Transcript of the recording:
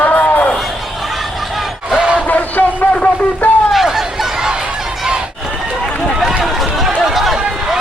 বৈষম্যের গতিতে।